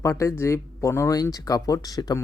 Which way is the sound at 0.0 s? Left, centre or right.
Centre.